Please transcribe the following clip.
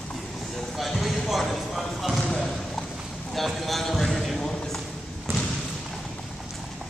Yeah, just find you and your partner. Just find a spot on the left. You guys can line up right here if you want. Just.